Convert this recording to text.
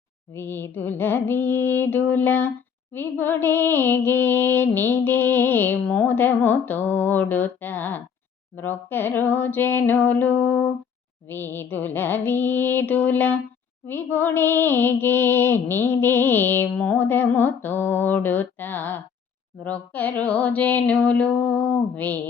వీధుల వీధుల విభుడేగే నిదే మోదము తోడుత మ్రొక్కరు జనులు. వీధుల వీధుల విభుడేగే నిదే మోదము తోడుత మ్రొక్కరు జనులు.